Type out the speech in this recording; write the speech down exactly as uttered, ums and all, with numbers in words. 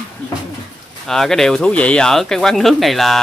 À, cái điều thú vị ở cái quán nước này là.